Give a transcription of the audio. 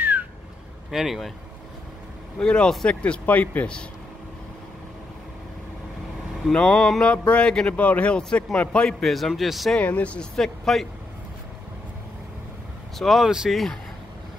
Anyway, look at how thick this pipe is. No, I'm not bragging about how thick my pipe is. I'm just saying this is thick pipe. So obviously,